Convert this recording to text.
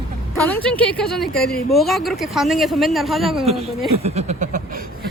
가능충 케이크 하자니까 애들이 뭐가 그렇게 가능해서 맨날 하자고 그러는 거니.